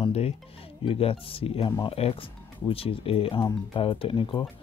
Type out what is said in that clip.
Monday, you got CMRX, which is a biotechnical.